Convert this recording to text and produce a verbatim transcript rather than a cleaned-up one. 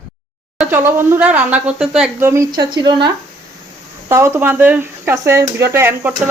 চলো বন্ধুরা, রান্না করতে তো একদমই ইচ্ছা ছিল না, তাও তোমাদের কাছে ভিডিওটা এন্ড করতে।